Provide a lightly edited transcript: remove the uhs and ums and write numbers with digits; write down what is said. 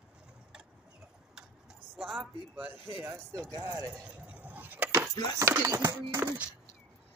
Sloppy, but hey, I still got it. Not skating for years.